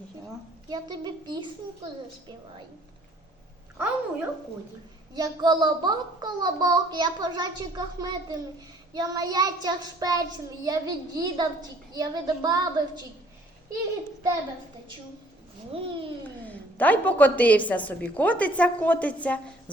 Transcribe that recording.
Я тобі пісеньку заспіваю. А ну, яку? Я колобок, колобок, я по зайчиках метений, я на яйцях шпечений, я від діда втік, я від баби втік і від тебе втечу. Та й покотився собі, котиться, котиться.